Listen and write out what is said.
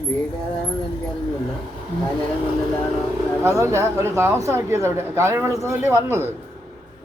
വീട് ഏതാണെന്ന് എനിക്കറിഞ്ഞില്ല. കാഞ്ഞിരംകുന്നിലാണോ? അതല്ല, ഒരു താമസമാക്കിയത് എവിടെ? കാഞ്ഞിരംകുളത്തുനിന്നല്ലേ വന്നത്?